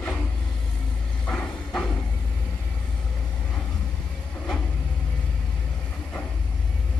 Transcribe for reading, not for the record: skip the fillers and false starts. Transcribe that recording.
(no speech)